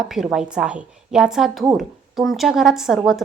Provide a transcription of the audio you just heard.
फिरवायचा आहे. याचा धूर तुमच्या घरात सर्वत्र.